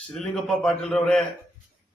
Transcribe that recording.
Siddalingappa ಪಾಟೀಲ್ರವರೇ.